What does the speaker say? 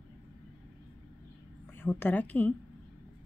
Voy a ajustar aquí.